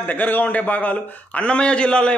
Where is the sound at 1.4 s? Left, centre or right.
Left.